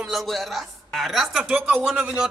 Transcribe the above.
Mlango ya rasta. Ah, rasta toka uone venye.